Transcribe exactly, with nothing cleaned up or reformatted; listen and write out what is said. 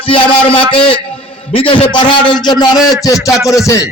আমার মাকে বিদেশে পাঠানোর জন্য অনেক চেষ্টা করেছে।